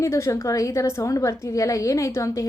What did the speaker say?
ಇದು ಶಂಕರ, ಈ ಥರ ಸೌಂಡ್ ಬರ್ತಿದೆಯಲ್ಲ, ಏನಾಯಿತು ಅಂತ.